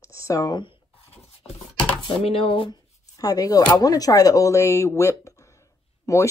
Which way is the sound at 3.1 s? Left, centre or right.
Left.